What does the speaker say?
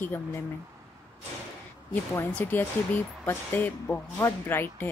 ही गमले में। ये पॉइंसेटिया के भी पत्ते बहुत ब्राइट है।